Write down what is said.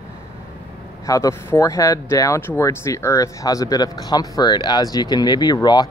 How the forehead down towards the earth has a bit of comfort as you can maybe rock